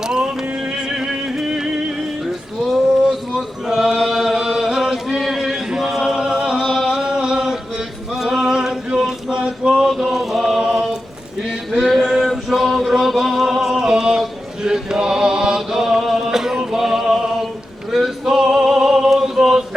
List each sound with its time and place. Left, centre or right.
0.0 s music: centre
3.1 s chant: centre
8.1 s male singing: centre
9.7 s mantra: centre
11.4 s a sound: centre
14.2 s chant: centre
16.7 s a sound: centre
17.9 s male singing: centre